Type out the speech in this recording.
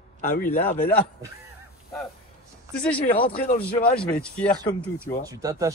Ah oui, là, ben là. Tu sais, je vais rentrer dans le Jura, je vais être fier comme tout, tu vois. Tu t'attaches.